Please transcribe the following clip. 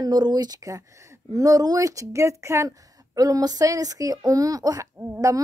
Norwejka. Norwej geedkan culimo sayniskii.